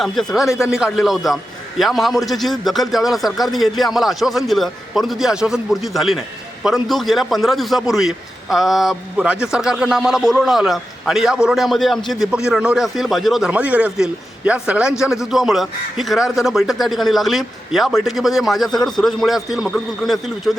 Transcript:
आमच्या सगळ्या नेत्यांनी काढलेला होता. या महामोर्चाची दखल त्यावेळेला सरकारने घेतली, आम्हाला आश्वासन दिलं, परंतु ती आश्वासन पूर्ती झाली नाही. परंतु गेल्या 15 दिवसापूर्वी राज्य सरकारकडनं आम्हाला बोलवणं आलं आणि या बोलवण्यामध्ये आमचे दीपकजी रणवरे असतील, बाजीराव धर्माधिकारी असतील, या सगळ्यांच्या नेतृत्वामुळं ही खऱ्या अर्थानं बैठक त्या ठिकाणी लागली. या बैठकीमध्ये माझ्यासगड सुरेश मुळे असतील, मकरंद कुलकर्णी असतील, विश्वजित.